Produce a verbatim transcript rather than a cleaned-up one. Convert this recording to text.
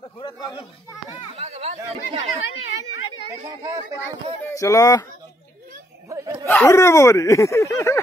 চলো। ওরে বাবারে।